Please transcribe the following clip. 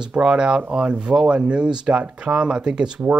Brought out on voanews.com. I think it's worth